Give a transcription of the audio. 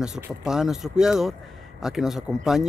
Nuestro papá, nuestro cuidador, a que nos acompañe.